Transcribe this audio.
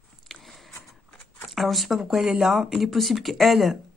Alors, je ne sais pas pourquoi elle est là. Il est possible qu'elle,